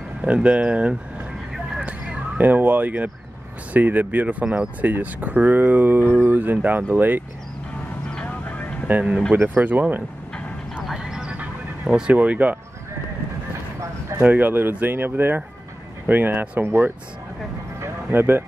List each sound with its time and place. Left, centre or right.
0.2 s speech: centre
1.9 s a sound: centre
3.7 s speech: right
8.1 s vehicle: centre
8.8 s speech: centre
10.8 s music: centre
11.1 s music: centre
14.2 s speech: right
17.7 s a sound: right